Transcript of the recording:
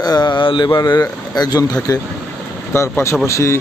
লেবারের একজন থাকে, তার পাশাপাশি।